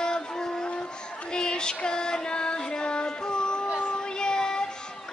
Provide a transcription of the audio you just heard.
Лишка награбує.